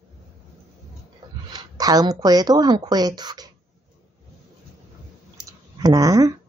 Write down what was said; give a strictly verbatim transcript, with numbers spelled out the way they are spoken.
다음 코에도 한 코에 두 개. 하나,